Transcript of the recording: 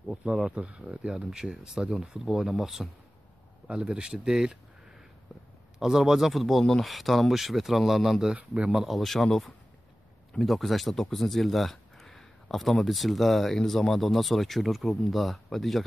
Otlar artıq deyərdim ki, stadion futbol oynamaq üçün əlverişli deyil. Azərbaycan futbolunun tanınmış veteranlarındandır Mehman Alışanov. 1989-cu ildə Avtomobilçilikdə, eyni zamanda ondan sonra Kürnur klubunda və digər.